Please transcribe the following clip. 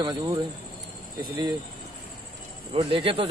मजबूर हैं, इसलिए वो लेके तो।